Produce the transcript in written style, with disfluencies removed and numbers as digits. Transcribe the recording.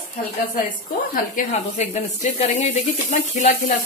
हल्का सा इसको हल्के हाथों से एकदम स्टिर करेंगे। देखिए कितना खिला खिला।